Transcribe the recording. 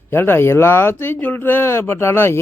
ஏன்டா எல்லாத்தையும் சொல்கிற, பட் ஆனால்.